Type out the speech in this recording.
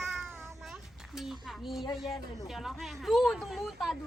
มีค่ะ มีเยอะแยะเลยลูก เดี๋ยวเราให้อาหาร นู่นตรงนู่นตาดู